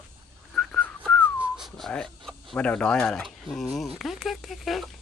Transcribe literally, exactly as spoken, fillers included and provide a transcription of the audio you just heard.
Đấy, bắt đầu đói rồi này.